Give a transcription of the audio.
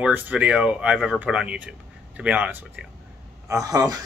Worst video I've ever put on YouTube, to be honest with you.